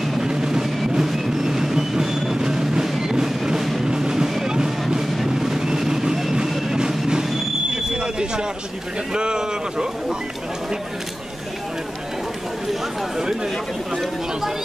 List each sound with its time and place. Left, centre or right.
0.2 s music: right
3.5 s music: centre
3.8 s music: right
5.2 s vehicle: centre
6.7 s music: right
7.7 s smoke detector: right
9.1 s a sound: right